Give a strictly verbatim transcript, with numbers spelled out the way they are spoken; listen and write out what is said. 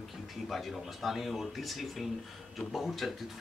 की थी बाजीराव मस्तानी और तीसरी फिल्म जो बहुचर्चित।